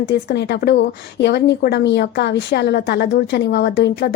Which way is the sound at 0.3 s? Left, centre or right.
Left.